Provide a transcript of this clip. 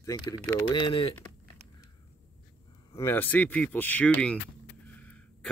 Think it'd go in it? I mean, I see people shooting.